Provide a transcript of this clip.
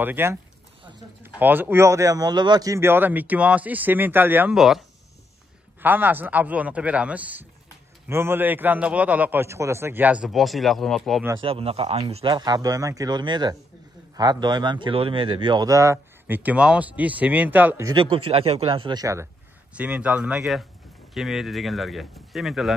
Bor ekan. Hozir u yoqda ham mollar bor, keyin bu yoqda Mickey Mouse, sementali ham bor. Hammasini обзор ini qilib beramiz. Nomerlar ekranda bo'ladi, aloqaga chiqaverasizlar, gazni bosinglar, hurmatli obunachilar. Bunaqa anguslar har doim ham kelavermaydi. Har doim ham kelavermaydi. Bu yoqda Mickey Mouse и semental juda ko'pchilik aka ukalar so'rashadi. Semental nimaga kelmaydi deganlarga. Sementallar.